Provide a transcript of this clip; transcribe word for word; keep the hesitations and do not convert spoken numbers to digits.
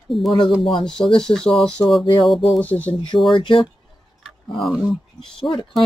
One of the ones. So this is also available. This is in Georgia. Um, sort of kind.